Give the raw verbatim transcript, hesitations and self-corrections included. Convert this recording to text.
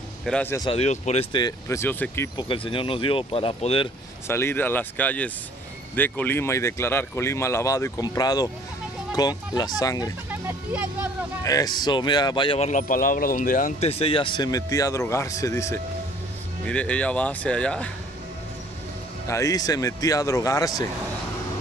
Gracias a Dios por este precioso equipo que el Señor nos dio para poder salir a las calles de Colima y declarar Colima lavado y comprado con la sangre. Eso, mira, va a llevar la palabra donde antes ella se metía a drogarse, dice. Mire, ella va hacia allá. Ahí se metía a drogarse.